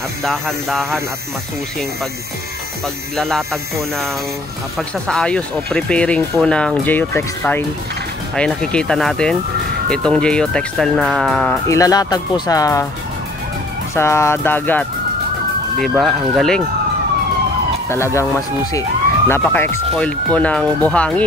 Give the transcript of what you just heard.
At dahan-dahan at masusing paglalatag po ng pagsasaayos o preparing po ng geotextile. Ay nakikita natin itong geotextile na ilalatag po sa dagat, 'di ba? Ang galing. Talagang masusi. Napaka-expoiled po ng buhangin.